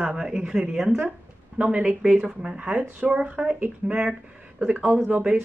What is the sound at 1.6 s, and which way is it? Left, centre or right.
Speech, right.